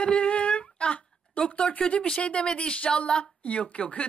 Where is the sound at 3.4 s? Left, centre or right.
Left.